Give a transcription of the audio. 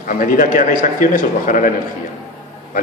A medida que hagáis acciones os bajará la energía, ¿vale?